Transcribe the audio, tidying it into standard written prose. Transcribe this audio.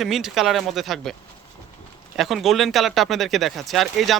Mint কালারের মধ্যে থাকবে। এখন গোল্ডেন কালারটা আপনাদেরকে দেখাচ্ছি। আর এই।